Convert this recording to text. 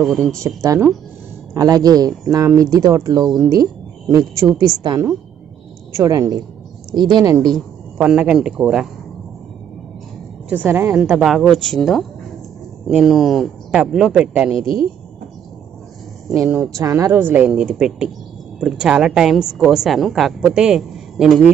గురించి చెప్తాను. అలాగే నా మిద్దె తోటలో ఉంది, మీకు చూపిస్తాను చూడండి. ఇదేనండి పొన్నగంటి కూర. చూసారా ఎంత బాగా వచ్చిందో. నేను టబ్లో పెట్టాను ఇది. నేను చాలా రోజులైంది ఇది పెట్టి, ఇప్పుడు చాలా టైమ్స్ కోసాను. కాకపోతే నేను